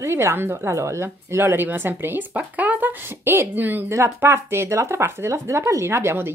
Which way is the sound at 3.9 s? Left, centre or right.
Right.